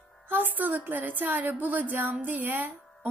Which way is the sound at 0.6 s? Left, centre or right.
Right.